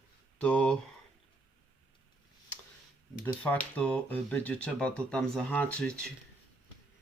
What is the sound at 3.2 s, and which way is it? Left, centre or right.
Speech, centre.